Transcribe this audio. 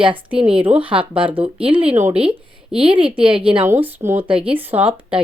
ಜಾಸ್ತಿ ನೀರು ಹಾಕಬಾರ್ದು. ಇಲ್ಲಿ ನೋಡಿ, ಈ ರೀತಿಯಾಗಿ ನಾವು ಸ್ಮೂತಾಗಿ ಸಾಫ್ಟಾಗಿ.